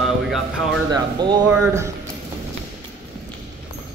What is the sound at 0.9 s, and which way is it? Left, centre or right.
Speech, centre.